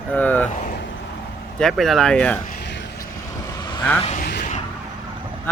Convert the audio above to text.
เออ แจ๊บเป็นอะไรอ่ะ ฮะ?